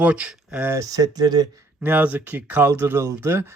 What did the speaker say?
Watch setleri ne yazık ki kaldırıldı.